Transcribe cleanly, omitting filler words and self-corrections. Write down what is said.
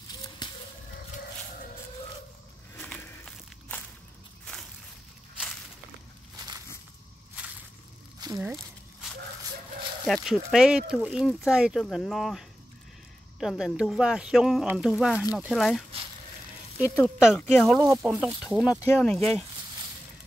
Đấy. Chả chữ bê tu in chay trong tận nó trong tận tu va xong on tu va nó thế này ít tu tờ kia họ lúc họ bòn trong thủ nó theo này vậy.